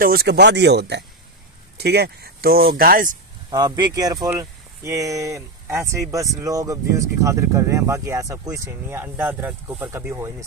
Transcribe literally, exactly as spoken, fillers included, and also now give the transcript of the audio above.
उसके बाद ये होता है, ठीक है। तो guys be careful, ये ऐसे ही बस लोग व्यूज की खातिर कर रहे हैं, बाकी ऐसा कोई सीन नहीं है। अंडा दरख्त के ऊपर कभी हो ही नहीं।